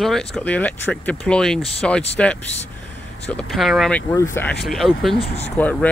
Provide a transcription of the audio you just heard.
On it, it's got the electric deploying side steps. It's got the panoramic roof that actually opens, which is quite rare.